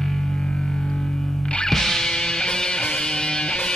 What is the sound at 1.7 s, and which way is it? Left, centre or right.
Music, centre.